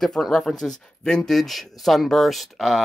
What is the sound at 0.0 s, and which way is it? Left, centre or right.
Speech, centre.